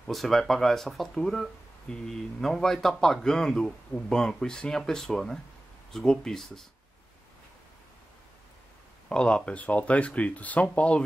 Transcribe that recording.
Você vai pagar essa fatura e não vai estar pagando o banco, e sim a pessoa, né? Os golpistas. Olha lá, pessoal, tá escrito São Paulo,